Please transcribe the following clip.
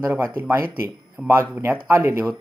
संदर्भातील माहिती मागविण्यात आलेली होती.